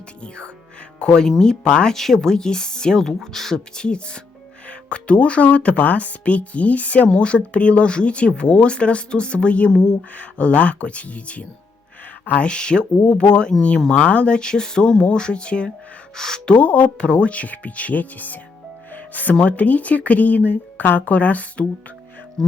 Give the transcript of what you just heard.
Их, кольми паче вы есте лучше птиц? Кто же от вас, пекися, может приложити возрасту своему лакоть един? Аще убо нимало чесо можете, что о прочих печетеся? Смотрите крины, како растут.